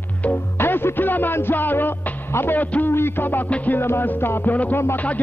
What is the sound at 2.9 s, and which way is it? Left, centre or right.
Music, left.